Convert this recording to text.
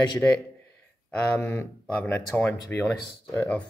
Measured it. I haven't had time, to be honest. I've